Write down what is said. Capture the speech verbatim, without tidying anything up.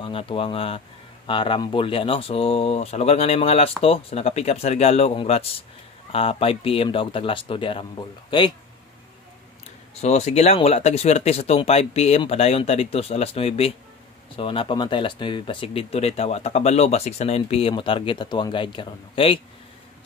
Ang atuang uh, uh, rumble diya, no. So sa lugar nga ni mga lasto, sa naka-pick up sa regalo, congrats. Uh, five P M daog tag lasto diya rumble. Okay? So sige lang, wala tag swerte sa tong five P M, padayon ta dito sa alas nuwebe. So napamantay alas nuwebe basig dito dito wa ta kabalo basig sa nine P M mo target ato ang guide karon. Okay?